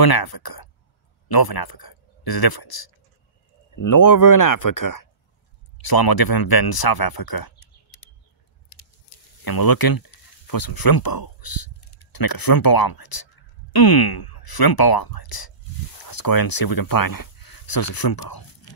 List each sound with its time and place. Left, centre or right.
0.0 s speech: left
8.7 s a sound: left
9.4 s speech: left